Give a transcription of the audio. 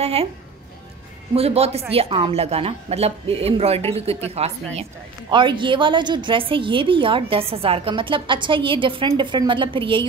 है। मुझे बहुत ये आम लगा ना, मतलब एम्ब्रॉयडरी भी कोई इतनी ख़ास नहीं है। और ये वाला जो ड्रेस है ये भी यार 10,000 का, मतलब अच्छा ये डिफरेंट डिफरेंट, मतलब फिर यही।